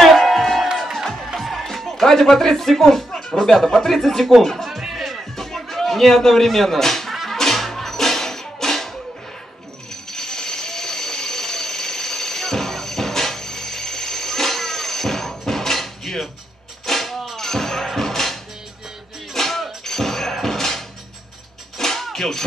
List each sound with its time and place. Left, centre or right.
0.0 s music: centre
3.3 s speech: centre
4.6 s music: centre
5.3 s a sound: centre
7.2 s music: centre
10.1 s ratchet: centre
16.8 s vehicle: centre
17.4 s music: centre
19.8 s a sound: centre
21.7 s music: centre